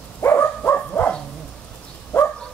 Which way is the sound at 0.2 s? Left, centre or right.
Left.